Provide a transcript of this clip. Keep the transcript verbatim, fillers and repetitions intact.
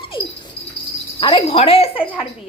আরে ঘরে এসে ঝাড়বি।